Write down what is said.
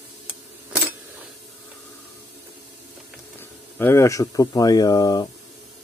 Maybe I should put my